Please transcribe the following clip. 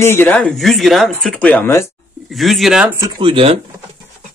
50 gramm, 100 gramm sut quyamiz. 100 gramm sut quydim.